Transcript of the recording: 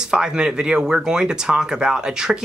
5-minute video, we're going to talk about a tricky